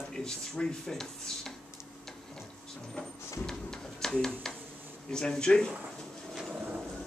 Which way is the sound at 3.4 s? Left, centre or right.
Centre.